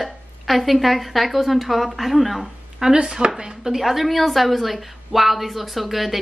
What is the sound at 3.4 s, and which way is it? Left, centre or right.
A woman's voice, centre.